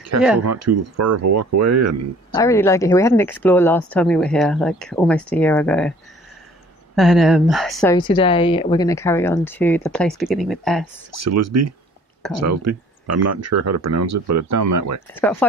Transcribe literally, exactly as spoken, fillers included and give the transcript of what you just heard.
Castle yeah. Not too far of a walk away, and I really like it here. We had an explore last time we were here, like almost a year ago. And um, so today we're going to carry on to the place beginning with S. Salisbury? Salisbury? I'm not sure how to pronounce it, but it's down that way. It's about five.